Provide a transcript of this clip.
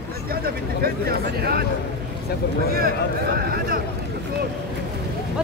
زيادة في ال defense يا بني آدم.